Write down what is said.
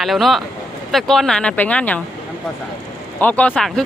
แล้วเนาะแต่ก่อนหน้านั้นไปงานหยัง ทำก่อสร้าง อ๋อก่อสร้างคือ